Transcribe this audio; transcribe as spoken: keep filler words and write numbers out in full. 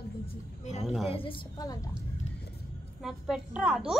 మీరు అవునా? టేస్ట్ చేసి చెప్పాలంట. నాకు పెట్టరాదు.